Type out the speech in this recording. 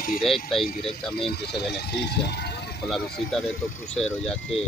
Directa e indirectamente se benefician con la visita de estos cruceros, ya que